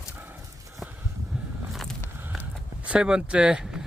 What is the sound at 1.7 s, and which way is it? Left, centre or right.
Vehicle, centre.